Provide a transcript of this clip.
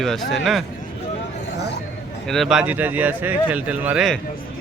তাই না? এটা বাজি টাজি আছে, খেল টেল মারে।